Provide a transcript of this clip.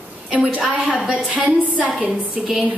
In which I have but 10 seconds to gain.